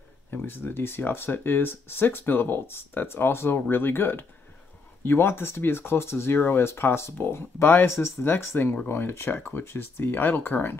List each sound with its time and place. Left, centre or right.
0.5 s speech: left